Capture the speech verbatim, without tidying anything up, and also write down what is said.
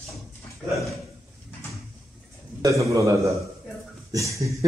Buralarda. Yok.